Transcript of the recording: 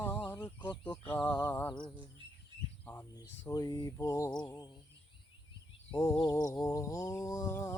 আর কতকাল আমি সইব ও।